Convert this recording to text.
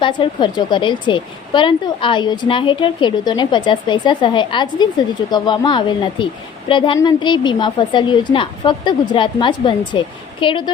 પાછળ ખર્ચો કરેલ છે, પરંતુ આ યોજના હેઠળ ખેડૂતોને 50 પૈસા સહાય આજ દિન સુધી ચૂકવવામાં આવેલ નથી. પ્રધાનમંત્રી બીમા ફસલ યોજના ફક્ત ગુજરાતમાં જ બંધ છે. ખેડૂતો.